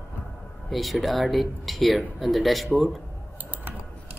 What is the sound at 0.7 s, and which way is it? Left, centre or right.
Speech, centre.